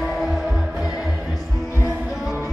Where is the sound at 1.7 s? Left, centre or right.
Right.